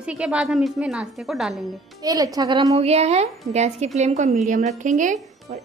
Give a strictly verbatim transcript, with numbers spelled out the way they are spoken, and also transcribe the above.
इसी के बाद हम इसमें नाश्ते को डालेंगे। तेल अच्छा गर्म हो गया है। गैस की फ्लेम को मीडियम रखेंगे और।